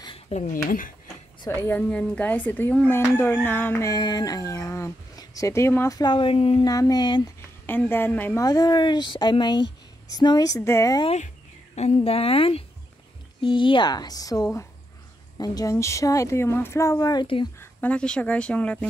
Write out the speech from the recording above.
Alam niyo yan. So, ayan yan guys. Ito yung main door namin. Ayan. So, ito yung mga flower namin. And then, my mother's, ay, my snow is there. And then, yeah. So, nandyan siya. Ito yung mga flower. Ito yung, malaki siya guys, yung lot ni